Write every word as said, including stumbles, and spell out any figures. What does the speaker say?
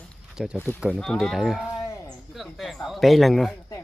Cho cho túc cỡ nó cũng để đấy rồi. Bé lần rồi.